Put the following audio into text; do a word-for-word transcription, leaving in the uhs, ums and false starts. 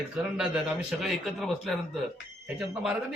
करणदादा आहेत, आम्ही सगळे एकत्र बसल्यानंतर ह्याच्यातनं मार्ग.